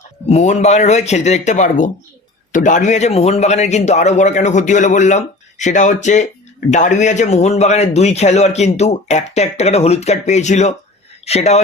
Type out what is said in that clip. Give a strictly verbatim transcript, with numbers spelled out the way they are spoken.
মোহনবাগানের হয়ে খেলতে দেখতে পারবো। তো ডার্বি ম্যাচে মোহনবাগানের কিন্তু আরও বড় কেন ক্ষতি হলো বললাম, সেটা হচ্ছে ডার্বি ম্যাচে মোহনবাগানের দুই খেলোয়াড় কিন্তু একটা একটা করে হলুদ কার্ড পেয়েছিল। সেটা।